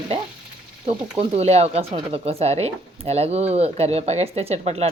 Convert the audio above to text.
అంటే తుపుక్కుని తూలే అవకాశం ఉంటుంది ఒక్కోసారి. ఎలాగూ కరివేపాకు వేస్తే చిటపట్ల.